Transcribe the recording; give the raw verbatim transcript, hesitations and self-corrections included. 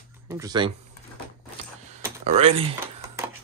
Interesting. Alrighty.